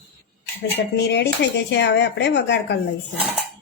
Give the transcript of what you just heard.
આપણી ચટણી રેડી થઈ ગઈ છે. હવે આપણે વઘાર કરી લઈશું.